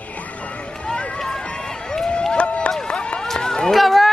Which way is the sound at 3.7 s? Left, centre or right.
Centre.